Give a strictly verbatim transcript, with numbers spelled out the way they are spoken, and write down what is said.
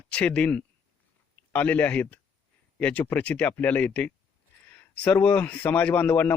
अच्छे दिन आलेले आहेत याची प्रचिती आपल्याला येते. सर्व समाज बांधवांना.